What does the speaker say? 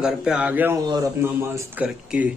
घर पे आ गया हूँ और अपना मस्त करके।